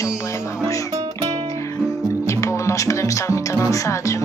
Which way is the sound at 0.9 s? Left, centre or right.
Right.